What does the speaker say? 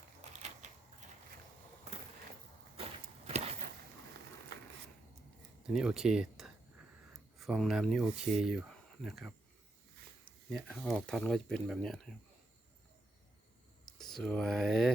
อันนี้โอเค ฟองน้ำนี่โอเคอยู่นะครับ เนี่ยออกทันก็จะเป็นแบบเนี้ยนะครับ สวย